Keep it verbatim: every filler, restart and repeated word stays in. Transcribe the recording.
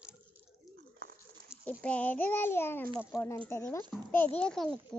இப்போ எது வழியாக நம்ம போனோம் தெரியுமா? பெரிய கல்லுக்கு.